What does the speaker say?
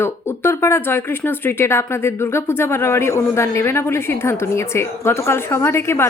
উত্তরপাড়া জয়কৃষ্ণ স্ট্রিটের আপনাদের দুর্গাপূজা বারোয়ারি অনুদান নেবে না বলে সিদ্ধান্ত নিয়েছে। গতকাল সভা ডেকে।